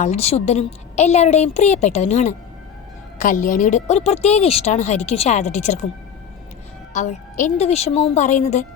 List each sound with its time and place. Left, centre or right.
0.0 s a woman's voice: left
6.9 s a woman's voice: left